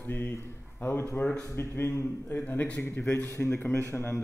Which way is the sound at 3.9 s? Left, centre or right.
Left.